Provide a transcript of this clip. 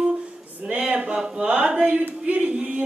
З неба падають пір'їнки.